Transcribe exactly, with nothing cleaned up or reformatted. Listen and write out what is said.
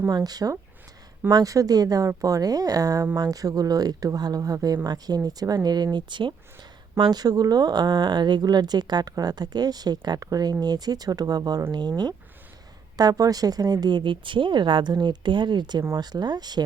মাংস। মাংস দিয়ে দেওয়ার পরে মাংসগুলো একটু ভালোভাবে মাখিয়ে নিচ্ছি বা নেড়ে নিচ্ছি। মাংসগুলো রেগুলার যে কাট করা থাকে সেই কাট করেই নিয়েছি, ছোট বা বড় নেইনি। তারপর সেখানে দিয়ে দিচ্ছি রাঁধুনির তেহারির যে মশলা সে।